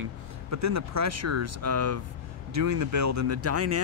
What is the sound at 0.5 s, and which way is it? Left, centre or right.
Speech, right.